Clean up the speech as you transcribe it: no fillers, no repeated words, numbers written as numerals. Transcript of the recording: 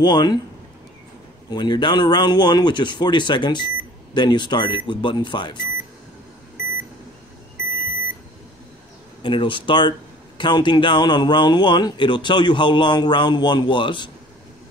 1. When you're down to round 1, which is 40 seconds, then you start it with button 5. And it'll start counting down on round 1. It'll tell you how long round 1 was.